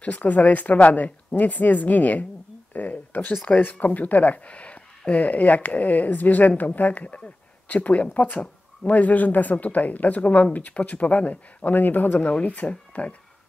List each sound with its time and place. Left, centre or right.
0.0 s speech: left
12.4 s speech: left